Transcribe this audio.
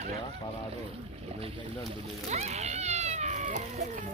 Diba? Para ano, doon may kainan, doon may ano.